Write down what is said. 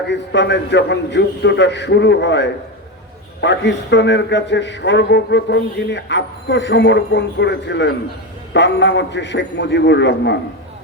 পাকিস্তানের যখন যুদ্ধটা শুরু হয়, পাকিস্তানের কাছে সর্বপ্রথম যিনি আত্মসমর্পণ করেছিলেন তার নাম হচ্ছে শেখ মুজিবুর রহমান।